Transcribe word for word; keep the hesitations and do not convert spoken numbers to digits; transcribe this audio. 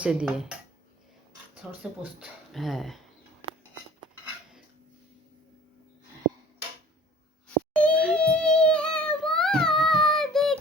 দিয়ে। সর্ষে পোস্ত। হ্যাঁ।